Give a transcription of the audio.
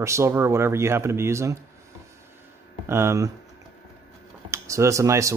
Or silver, or whatever you happen to be using. So that's a nice